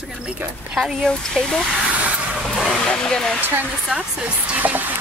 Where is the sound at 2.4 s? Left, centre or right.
Centre.